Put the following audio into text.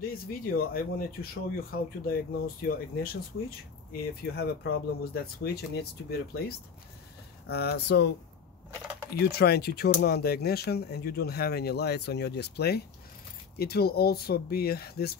Today's video, I wanted to show you how to diagnose your ignition switch. If you have a problem with that switch, it needs to be replaced. So you're trying to turn on the ignition and you don't have any lights on your display. It will also be, this